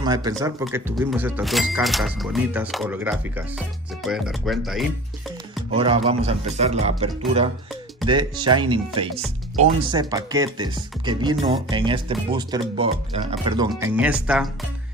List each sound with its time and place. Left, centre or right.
0.0 s speech: centre
5.7 s speech: centre
13.7 s speech: centre